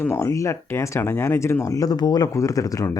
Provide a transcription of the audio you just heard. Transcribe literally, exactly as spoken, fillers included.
നല്ല ടേസ്റ്റാണ്. ഞാൻ ഇച്ചിരി നല്ലതുപോലെ കുതിർത്തെടുത്തിട്ടുണ്ട്.